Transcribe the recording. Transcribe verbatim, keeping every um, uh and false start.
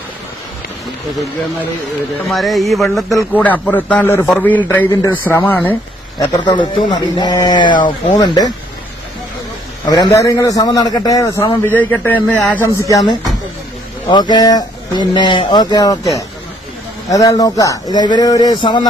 മാരെ, ഈ വെള്ളത്തിൽ കൂടെ അപ്പുറം എത്താനുള്ള ഒരു ഫോർ വീൽ ഡ്രൈവിന്റെ ഒരു ശ്രമമാണ്. എത്രത്തോളം എത്തും പിന്നെ പോകുന്നുണ്ട്. അവരെന്തായാലും നിങ്ങൾ ശ്രമം നടക്കട്ടെ, ശ്രമം വിജയിക്കട്ടെ എന്ന് ആശംസിക്കാന്ന്. ഓക്കെ, പിന്നെ ഓക്കെ ഓക്കെ ഏതായാലും നോക്കാം. ഇത് ഇവര് ഒരു ശ്രമം.